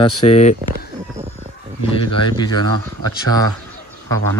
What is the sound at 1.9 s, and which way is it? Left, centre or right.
Speech, centre.